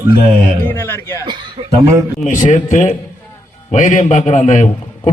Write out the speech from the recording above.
இந்த தமிழ் சேர்த்து வைத்தியம் பார்க்குற அந்த.